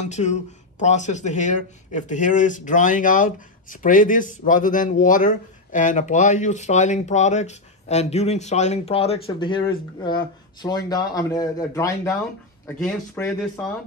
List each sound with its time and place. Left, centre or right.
0.0 s speech: left; by 13.7 s centre